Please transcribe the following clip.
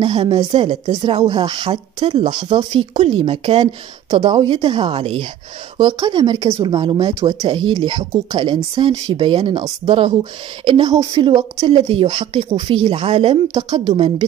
ما زالت تزرعها حتى اللحظة في كل مكان تضع يدها عليه. وقال مركز المعلومات والتأهيل لحقوق الإنسان في بيان أصدره إنه في الوقت الذي يحقق فيه العالم تقدما.